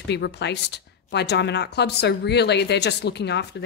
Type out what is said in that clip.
To be replaced by Diamond Art Club. So really they're just looking after